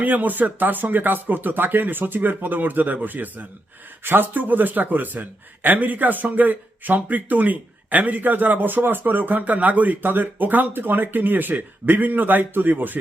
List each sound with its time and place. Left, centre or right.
0.0 s a man's voice: right